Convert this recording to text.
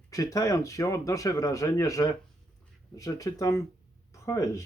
Czytając ją, odnoszę wrażenie, że czytam poezję.